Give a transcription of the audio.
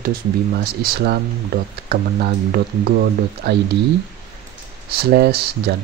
Situs bimasislam.kemenag.go.id/jadwal.